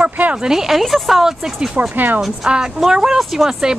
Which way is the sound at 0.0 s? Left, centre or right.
Right.